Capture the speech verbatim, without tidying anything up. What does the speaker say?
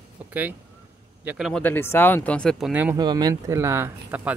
Ok, ya que lo hemos deslizado, entonces ponemos nuevamente la tapa.